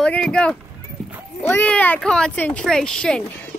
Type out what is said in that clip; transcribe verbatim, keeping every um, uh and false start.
Look at it go. Look at that concentration.